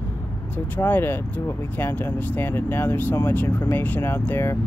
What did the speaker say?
To try to do what we can to understand it. Now there's so much information out there.